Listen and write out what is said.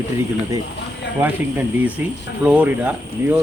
ഇട്ടിരിക്കുന്നത്. Washington DC, Florida, New York.